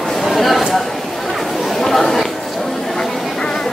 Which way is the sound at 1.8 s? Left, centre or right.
Centre.